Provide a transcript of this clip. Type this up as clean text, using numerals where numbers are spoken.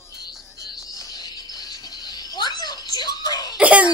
What are you doing?